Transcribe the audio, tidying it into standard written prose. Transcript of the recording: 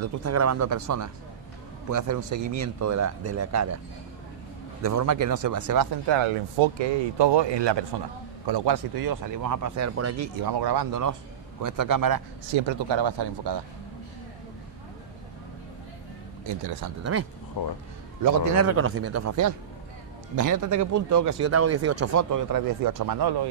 Cuando tú estás grabando a personas, puedes hacer un seguimiento de la cara. De forma que no se va a centrar el enfoque y todo en la persona. Con lo cual, si tú y yo salimos a pasear por aquí y vamos grabándonos con esta cámara, siempre tu cara va a estar enfocada. Interesante también. Joder. Luego tiene reconocimiento facial. Imagínate hasta qué punto que si yo te hago 18 fotos y otras 18 Manolo.